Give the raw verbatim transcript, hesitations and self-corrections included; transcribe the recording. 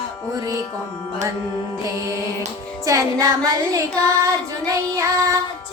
ಉರಿಕೊಂಬಂತೆ Channa Mallikarjunaiah.